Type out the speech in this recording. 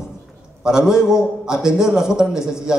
Para luego atender las otras necesidades.